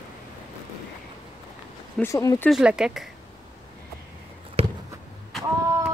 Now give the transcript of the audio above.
Moet dus lekker. Oh.